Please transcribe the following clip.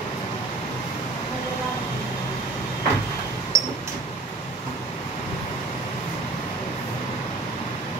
(no speech)